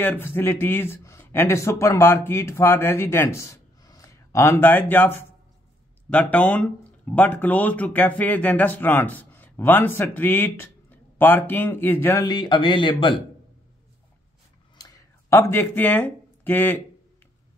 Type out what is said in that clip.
Facilities and a supermarket for residents. On the edge of the town but close to cafes and restaurants. On street parking is generally available. अब देखते हैं कि।